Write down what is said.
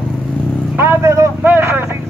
Más de 2 meses sin